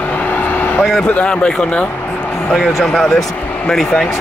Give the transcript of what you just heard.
I'm going to put the handbrake on now. I'm going to jump out of this. Many thanks.